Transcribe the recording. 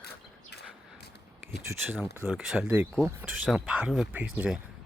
이 주차장도 이렇게 잘 돼 있고, 주차장 바로 옆에 이제